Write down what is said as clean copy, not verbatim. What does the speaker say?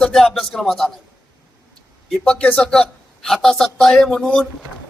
तर त्या अभ्यासक्रमात आणावे. दीपक केसरकर हाता सत्ता आहे म्हणून.